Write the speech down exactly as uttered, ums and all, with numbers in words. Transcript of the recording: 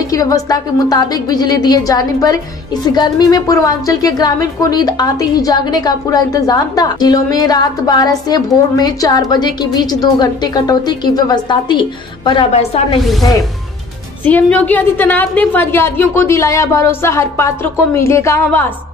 की व्यवस्था के मुताबिक बिजली दिए जाने पर इस गर्मी में पूर्वांचल के ग्रामीण को नींद आते ही जागने का पूरा इंतजाम था। जिलों में रात बारह से भोर में चार बजे के बीच दो घंटे कटौती की व्यवस्था थी, पर अब ऐसा नहीं है। सीएम योगी आदित्यनाथ ने फरियादियों को दिलाया भरोसा, हर पात्र को मिलेगा आवास।